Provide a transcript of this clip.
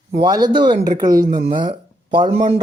വലത് വെൻട്രിക്കിളിൽ നിന്ന് പൾമണറി